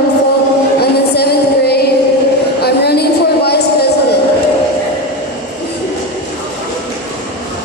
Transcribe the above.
I'm in 7th grade. I'm running for vice president.